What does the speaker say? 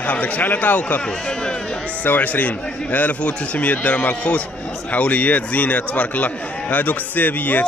يحفظك. شحال عطاوك أخويا؟ 26,300 درهم الخوت. حوليات زينات تبارك الله. هادوك السابيات.